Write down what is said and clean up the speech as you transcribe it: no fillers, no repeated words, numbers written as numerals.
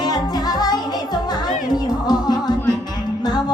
ใจให้สมัยมีหอนมา